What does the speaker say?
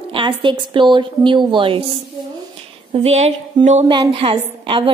as they explore new worlds where no man has ever.